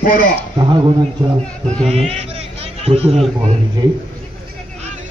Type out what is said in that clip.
10 गुणांच्या फरकानं पृथ्वीराज मोहोळ विजयी.